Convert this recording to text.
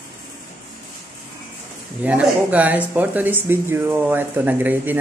Yan na po guys, for today's video, ito nag-ready na.